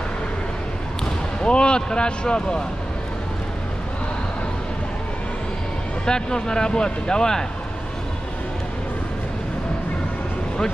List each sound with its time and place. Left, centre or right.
1.4 s speech: left
6.0 s speech: centre